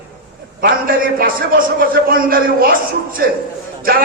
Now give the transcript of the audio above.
বান্ডারির পাশে বসে বসে বান্ডারি ওয়াজ শুনছেন। যারা।